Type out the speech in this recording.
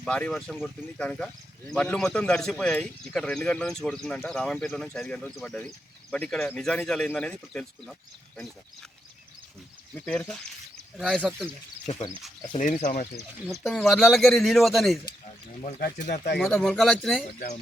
భారీ వర్షం కొడుతుంది కనుక వడ్లు మొత్తం తడిసిపోయాయి. ఇక్కడ 2 గంటల నుంచి కొడుతుందంట, రామాయంపేటలో నుంచి 5 గంటల నుంచి పడ్డది. బట్ ఇక్కడ నిజానిజాలు ఏందనేది ఇప్పుడు తెలుసుకుందాం. రండి సార్. మీ పేరు సార్? రాయ సత్యం సార్. చెప్పండి, అసలు ఏంది సమస్య? మొత్తం వడ్లకి నీళ్ళు పోతున్నాయి సార్. మొత్తం మొలకలు వచ్చినాయి.